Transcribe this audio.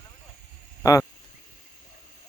ആ.